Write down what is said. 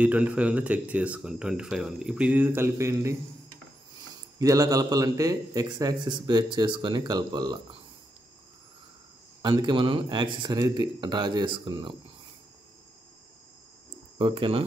ఇది 25 ఉందో చెక్ చేసుకోండి, 25 ఉంది. ఇప్పుడు ఇది కలిపేయండి. ఇది ఎలా కలపాలంటే X axis base చేసుకొని కలపాల. అందుకే మనం యాక్సిస్ అనేది డ్రా చేసుకున్నాం. ఓకేనా?